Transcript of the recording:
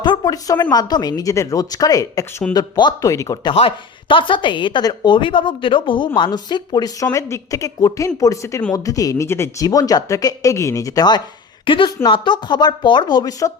কঠোর পরিশ্রমের মাধ্যমে নিজেদের রোজগারের এক সুন্দর পথ তৈরি করতে হয়। তার সাথে তাদের অভিভাবকদেরও বহু মানসিক পরিশ্রমের দিক থেকে কঠিন পরিস্থিতির মধ্যে দিয়ে নিজেদের জীবনযাত্রাকে এগিয়ে নিয়ে যেতে হয়। কিন্তু স্নাতক হবার পর ভবিষ্যৎ।